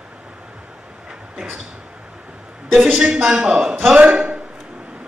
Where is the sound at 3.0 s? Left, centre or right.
Centre.